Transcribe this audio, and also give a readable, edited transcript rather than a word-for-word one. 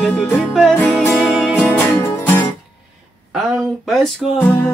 Tuloy pa rin ang Pasko.